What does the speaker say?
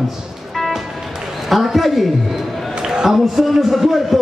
A la calle, a mostrarnos el cuerpo.